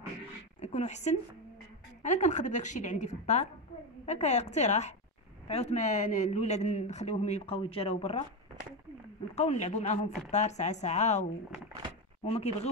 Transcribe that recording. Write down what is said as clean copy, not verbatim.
يكونوا حسن. أنا كنخدم داكشي اللي عندي في الدار، هكا اقتراح، عاود ما الولاد نخليوهم يبقاو يتجراو برا، نبقاو نلعبوا معاهم في الدار ساعة ساعة وما كيبغيو.